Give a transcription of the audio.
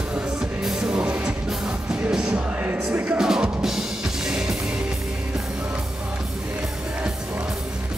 Sehnsucht, die nach dir schreit. Zwickau!